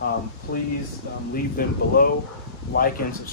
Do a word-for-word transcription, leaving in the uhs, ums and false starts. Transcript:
Um, please um, leave them below, like and subscribe.